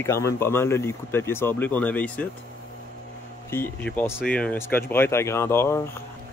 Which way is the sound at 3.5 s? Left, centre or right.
Centre.